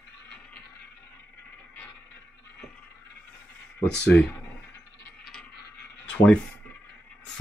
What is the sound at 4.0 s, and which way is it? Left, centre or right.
Speech, centre.